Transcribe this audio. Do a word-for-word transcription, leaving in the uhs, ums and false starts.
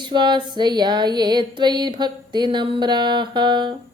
విశ్వాశ్రయా యే త్వయి భక్తినమ్రాః.